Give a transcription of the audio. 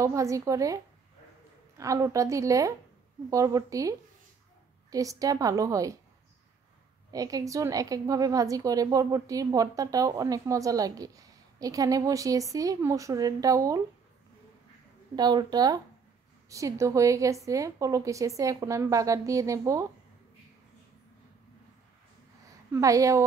ভাজি করে আলুটা দিলে বরবটি টেস্টটা ভালো হয়। এক একজন এক একভাবে ভাজি করে। বরবটির ভর্তাটাও অনেক মজা লাগে। এখানে বসিয়েছি মসুরের ডাউল। ডাউলটা সিদ্ধ হয়ে গেছে, পলক এসেছে। এখন আমি বাগার দিয়ে নেব। ভাইয়াও।